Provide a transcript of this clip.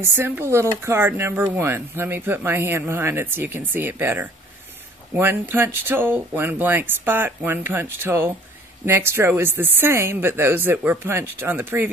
Simple little card number 1. Let me put my hand behind it so you can see it better. One punched hole, one blank spot, one punched hole. Next row is the same, but those that were punched on the previous